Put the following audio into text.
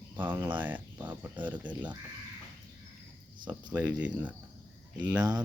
പാവങ്ങളായ പാവപ്പെട്ടവർക്കെല്ലാം സബ്സ്ക്രൈബ് ചെയ്യുന്ന എല്ലാ.